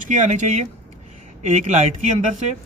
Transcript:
की आनी चाहिए, एक लाइट की अंदर से।